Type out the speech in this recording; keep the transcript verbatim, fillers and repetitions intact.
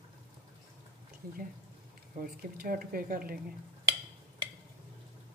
ठीक है, और इसके भी चार टुकड़े कर लेंगे।